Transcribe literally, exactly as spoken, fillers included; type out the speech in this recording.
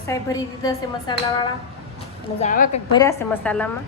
સાહેબ ભરી દીધા છે મસાલાવાળા અને આવા કંઈક ભર્યા છે મસાલામાં.